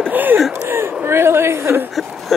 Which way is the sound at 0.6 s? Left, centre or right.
Right.